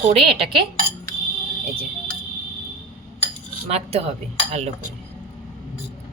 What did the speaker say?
করে এটাকে এই যে মাখতে হবে ভালো করে।